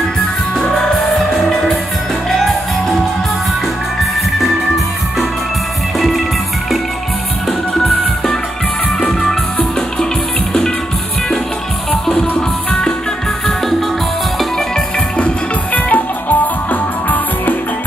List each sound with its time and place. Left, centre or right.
0.7 s music: centre
4.0 s music: centre
5.9 s music: centre
7.4 s music: centre
11.9 s music: centre
15.1 s music: left